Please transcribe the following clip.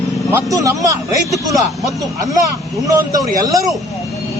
ಮತ್ತು ನಮ್ಮ ರೈತ ಕುಲ ಮತ್ತು ಅನ್ನ ಉಣ್ಣುವಂಥವ್ರು ಎಲ್ಲರೂ.